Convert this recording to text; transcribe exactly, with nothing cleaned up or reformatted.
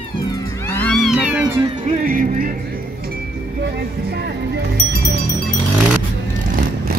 I'm nothing to play with. Go and find yourself.